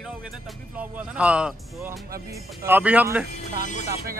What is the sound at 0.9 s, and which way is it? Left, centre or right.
Speech, centre.